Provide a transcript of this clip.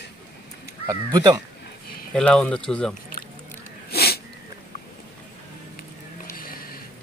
అద్భుతం. ఎలా ఉందో చూద్దాం.